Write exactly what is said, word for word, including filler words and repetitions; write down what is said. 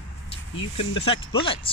You can deflect bullets.